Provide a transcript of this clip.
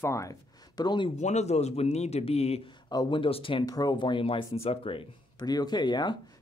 But only one of those would need to be a Windows 10 Pro volume license upgrade. Pretty okay, yeah?